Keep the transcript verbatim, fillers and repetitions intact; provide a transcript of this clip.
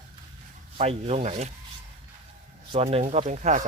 ไปอยู่ตรงไหน ส่วนหนึ่งก็เป็นค่า